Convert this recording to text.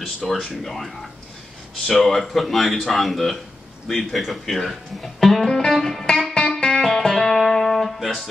Distortion going on. So I put my guitar on the lead pickup here. That's